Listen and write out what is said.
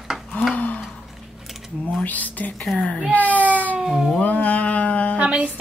More stickers. Yay! What? How many